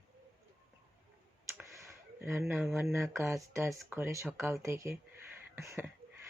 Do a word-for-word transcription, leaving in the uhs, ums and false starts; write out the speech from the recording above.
রান্না বান্না কাজ টাজ করে সকাল থেকে।